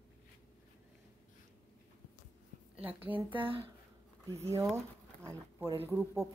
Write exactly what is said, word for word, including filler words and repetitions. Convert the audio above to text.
La clienta pidió al, por el grupo.